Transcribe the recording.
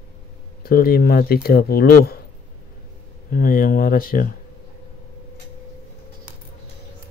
Itu 530. Nah, yang waras ya.